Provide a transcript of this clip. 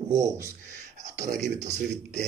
Was. هضطر أجيب التصريف التالت.